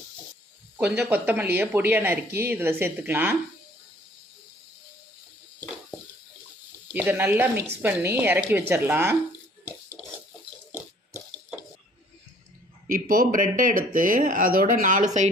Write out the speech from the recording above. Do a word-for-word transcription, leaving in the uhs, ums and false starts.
கொஞ்சம் கொத்தமல்லியை பொடியாக நறுக்கி இதில் சேர்த்துக்கலாம். இதை நல்லா மிக்ஸ் பண்ணி இறக்கி வச்சிடலாம். இப்போது ப்ரெட்டை எடுத்து அதோட நாலு சைடு.